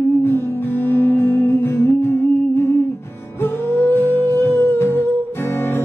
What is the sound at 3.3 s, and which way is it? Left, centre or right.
Music, left.